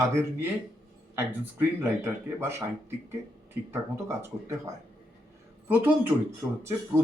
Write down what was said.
তাদের নিয়ে একজন স্ক্রিন রাইটারকে বা সাহিত্যিককে ঠিকঠাক মতো কাজ করতে হয়। প্রথম চরিত্র হচ্ছে।